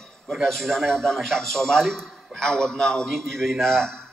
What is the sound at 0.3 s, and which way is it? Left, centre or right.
A man's voice, centre.